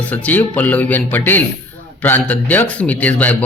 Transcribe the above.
સચિવ પલ્લવીબેન પટેલ, પ્રાંત અધ્યક્ષ મિતેશભાઈ.